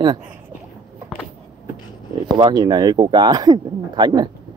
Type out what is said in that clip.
Này. Các bác nhìn này, cô cá thánh này.